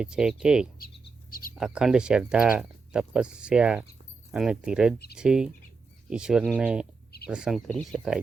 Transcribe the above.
છે કે અખંડ શ્રદ્ધા, તપસ્યા અને ધીરજથી ઈશ્વરને પ્રસન્ન કરી શકાય.